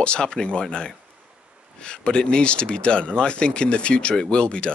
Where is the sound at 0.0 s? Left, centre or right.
Left.